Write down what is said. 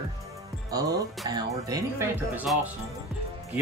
Of our Danny Phantom is awesome.